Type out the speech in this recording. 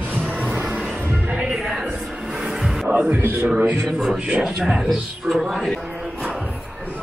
Other consideration for Judge Mathis provided.